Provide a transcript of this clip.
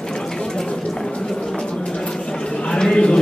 Arrigo.